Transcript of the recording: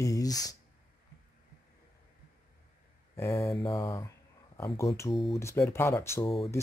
Is, and I'm going to display the product. So this